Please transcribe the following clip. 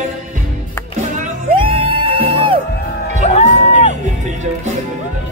자, 우리 이제부터 2절 시작됩니다.